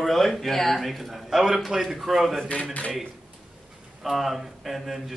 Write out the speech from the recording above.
Really? Yeah, they're remaking that. I would have played the crow that Damon ate, and then just.